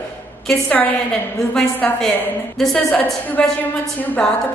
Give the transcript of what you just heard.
Get started and move my stuff in. This is a 2-bedroom, 2-bath.